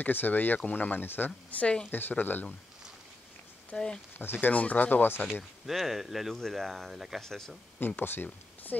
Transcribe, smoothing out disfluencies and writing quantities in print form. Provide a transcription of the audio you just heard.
Que se veía como un amanecer. Sí. Eso era la luna. Está bien. Así que en un rato va a salir. ¿No era la luz de la casa eso? Imposible. Sí.